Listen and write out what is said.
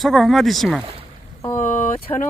소감 한마디씩만. 저는.